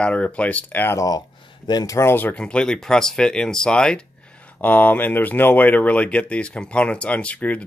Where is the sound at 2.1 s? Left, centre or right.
Left.